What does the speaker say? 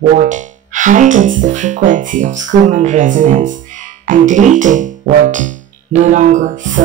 what heightens the frequency of Schumann resonance and deleting what no longer